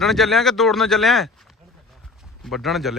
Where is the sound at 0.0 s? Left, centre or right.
Centre.